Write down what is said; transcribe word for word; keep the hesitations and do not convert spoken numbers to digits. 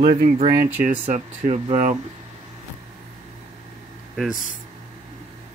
Living branches up to about as